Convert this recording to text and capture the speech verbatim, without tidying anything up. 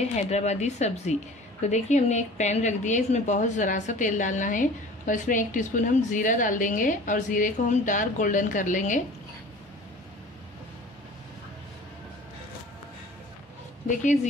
हैदराबादी सब्ज़ी। तो देखिए हमने एक पैन रख दिया है, इसमें बहुत ज़रा सा तेल डालना है और इसमें एक टीस्पून हम ज़ीरा डाल देंगे और ज़ीरे को हम डार्क गोल्डन कर लेंगे। देखिए।